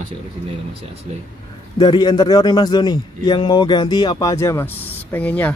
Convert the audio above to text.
Masih orisinil, masih asli. Dari interior nih Mas Doni, yang mau ganti apa aja Mas? Pengennya?